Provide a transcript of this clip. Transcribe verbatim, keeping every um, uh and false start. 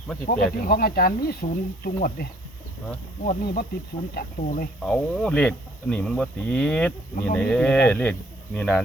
มันสิ ปกติของอาจารย์มีศูนย์ทุกงวดเด้ ฮะ งวดนี้บ่ติดศูนย์จักตัวเลย เอาเลขอันนี้มันบ่ติดนี่เด้เลขนี่นะ